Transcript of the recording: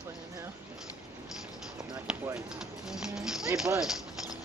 Not quite. Mm-hmm. Hey, bud.